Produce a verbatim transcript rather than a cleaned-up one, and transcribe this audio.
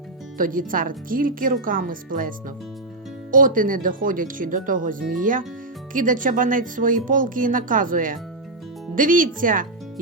Тоді цар тільки руками сплеснув. От і не доходячи до того змія, кида чабанець свої полки і наказує: "Дивіться,